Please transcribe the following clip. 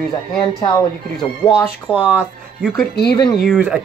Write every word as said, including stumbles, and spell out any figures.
Use a hand towel, you could use a washcloth, you could even use a